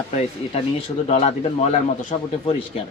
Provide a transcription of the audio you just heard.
আপনার এটা নিয়ে শুধু ডলা দিবেন, ময়লার মতো সব উঠে পরিষ্কার।